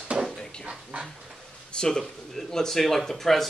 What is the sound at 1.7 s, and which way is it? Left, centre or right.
Speech, centre.